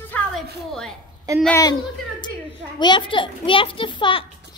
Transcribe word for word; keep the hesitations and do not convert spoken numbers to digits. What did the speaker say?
This is how they pull it. And then we have to we have to find.